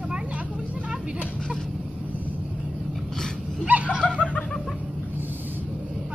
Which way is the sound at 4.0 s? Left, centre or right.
Left.